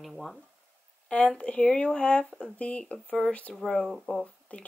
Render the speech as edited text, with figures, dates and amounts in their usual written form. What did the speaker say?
And here you have the first row of the